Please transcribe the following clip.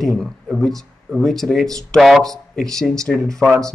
Which rates stocks, exchange traded funds,